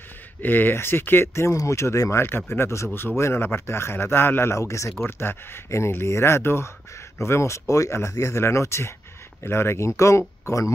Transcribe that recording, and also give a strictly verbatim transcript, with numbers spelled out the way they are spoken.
Eh, así es que tenemos mucho tema. El campeonato se puso bueno, la parte baja de la tabla, la U que se corta en el liderato. Nos vemos hoy a las diez de la noche en la hora de King Kong con